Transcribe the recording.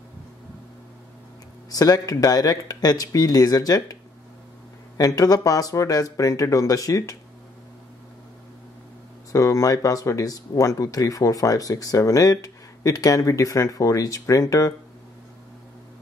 Select Direct HP LaserJet. Enter the password as printed on the sheet. So my password is 12345678. It can be different for each printer.